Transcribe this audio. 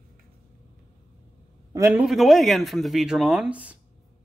And then moving away again from the Veedramons.